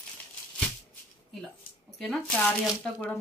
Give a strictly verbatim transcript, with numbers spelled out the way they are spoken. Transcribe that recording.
ఇలా, ఓకేనా? శారీ అంతా కూడా.